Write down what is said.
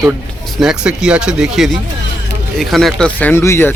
তো স্ন্যাক্সে কি আছে দেখিয়ে দিই। এখানে একটা স্যান্ডউইচ আছে।